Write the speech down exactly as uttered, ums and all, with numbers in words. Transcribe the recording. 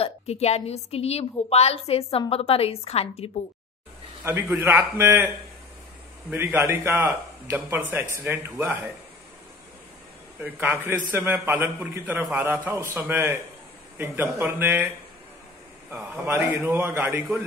के के R news के लिए भोपाल से संवाददाता रईस खान की रिपोर्ट। अभी गुजरात में मेरी गाड़ी का डंपर से एक्सीडेंट हुआ है। कांकरेज से मैं पालनपुर की तरफ आ रहा था, उस समय एक डंपर ने हमारी इनोवा गाड़ी को।